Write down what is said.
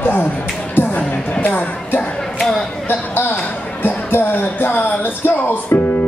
Da, da, da, da, da, da, da, da, let's go.